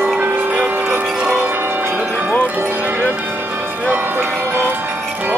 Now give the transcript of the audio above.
Святый Боже, Святый Крепкий, Святый Бессмертный, помилуй нас.